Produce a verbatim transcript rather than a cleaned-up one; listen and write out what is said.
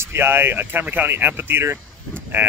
P I, uh, Cameron County Amphitheater.